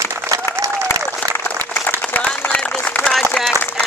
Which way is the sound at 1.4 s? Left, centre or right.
Left.